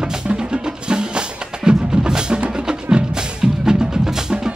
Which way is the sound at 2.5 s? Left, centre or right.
Right.